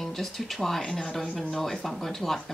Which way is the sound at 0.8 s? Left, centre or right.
Centre.